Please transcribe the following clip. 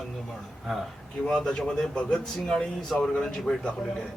म्हण किंवा त्याच्यामध्ये भगतसिंग आणि सावरकरांची भेट दाखवलेली आहे.